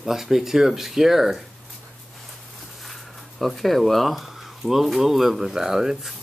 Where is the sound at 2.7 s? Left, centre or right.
Centre.